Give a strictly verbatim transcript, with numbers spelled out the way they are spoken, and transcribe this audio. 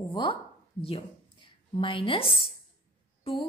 Over here minus two.